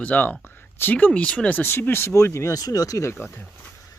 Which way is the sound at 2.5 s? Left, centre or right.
Left.